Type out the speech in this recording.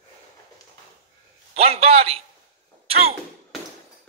One body. Two.